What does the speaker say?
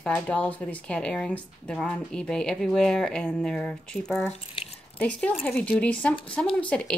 $5 for these cat earrings. They're on eBay everywhere, and they're cheaper. They feel heavy duty. Some of them said